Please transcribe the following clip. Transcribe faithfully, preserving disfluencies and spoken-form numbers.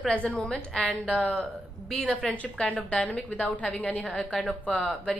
Present moment and uh, be in a friendship kind of dynamic without having any uh, kind of uh, very.